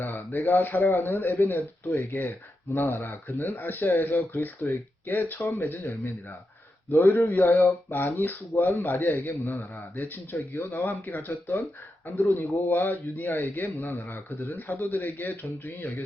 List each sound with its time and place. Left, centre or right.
0.0 s speech: left
5.5 s speech: left
6.9 s speech: left
7.3 s speech: left
9.4 s speech: left
10.5 s speech: left